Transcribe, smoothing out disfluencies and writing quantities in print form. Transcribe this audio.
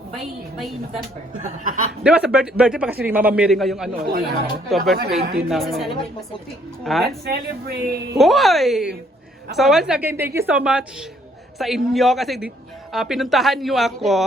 By November. Di ba sa birthday pa kasi ni Mama Mary ngayong ano, October 29. Ha? Let's celebrate! Hoy! So once again, thank you so much sa inyo kasi pinuntahan niyo ako.